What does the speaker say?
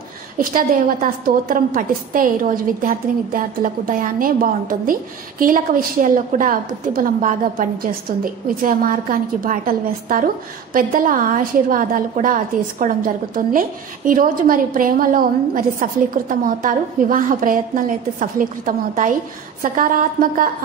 ఇష్టదేవత స్తోత్రం పఠిస్తే ఈరోజు విద్యార్థిని విద్యార్థులకు ఉదయాన్నే బాగుంటుంది. కీలక విషయాల్లో కూడా బుద్ధిబలం బాగా పనిచేస్తుంది. విజయ మార్గానికి బాటలు వేస్తారు. పెద్దల ఆశీర్వాదాలు కూడా తీసుకోవడం జరుగుతుంది. ఈరోజు మరి ప్రేమలో మరి సఫలీకృతం అవుతారు. వివాహ ప్రయత్నాలు అయితే సఫలీకృతం అవుతాయి. సకారాత్మక